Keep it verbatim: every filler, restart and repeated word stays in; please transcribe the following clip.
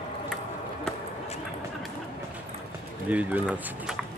девять двенадцать.